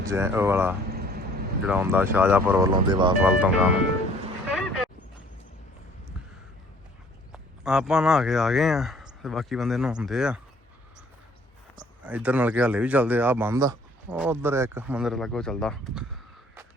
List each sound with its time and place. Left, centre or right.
0.0 s speech: centre
0.9 s vehicle: right
1.6 s speech: centre
7.3 s speech: centre
11.8 s speech: centre